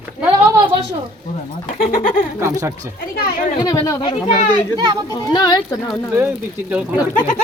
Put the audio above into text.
দাদা, ও মা, বসো। কাম সারছে। এ নেবে, নাও, ধরো। না, এই তো, নাও নাও। দিচ্ছি যখন।